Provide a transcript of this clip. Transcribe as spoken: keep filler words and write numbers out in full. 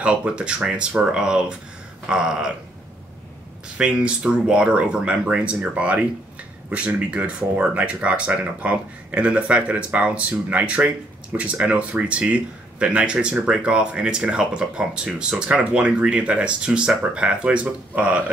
Help with the transfer of uh, things through water over membranes in your body, which is gonna be good for nitric oxide in a pump. And then the fact that it's bound to nitrate, which is N O three T, that nitrate's gonna break off and it's gonna help with a pump too. So it's kind of one ingredient that has two separate pathways with uh,